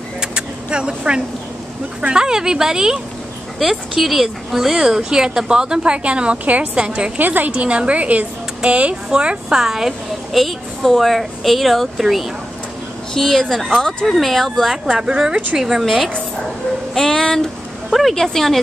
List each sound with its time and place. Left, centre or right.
0.2 s vehicle: centre
2.0 s a woman's voice: centre; by 7.5 s right
7.5 s speech: right
9.6 s a woman's voice: centre
14.9 s speech: centre
17.8 s speech: centre
18.1 s speech: centre